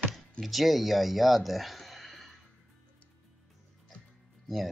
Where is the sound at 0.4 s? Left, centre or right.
Centre.